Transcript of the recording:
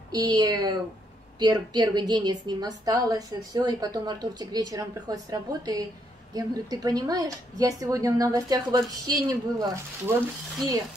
И первый день я с ним осталась, и все. И потом Артурчик вечером приходит с работы, и я говорю, ты понимаешь, я сегодня в новостях вообще не была. Вообще.